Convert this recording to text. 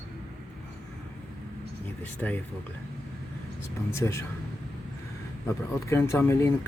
Nie wystaje w ogóle z pancerza. Dobra, odkręcamy linkę.